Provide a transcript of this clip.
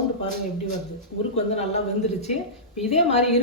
பாருங்கள் எப்படி வருது. முறுக்கு வந்து நல்லா வெந்துருச்சு. இப்போ இதே மாதிரி.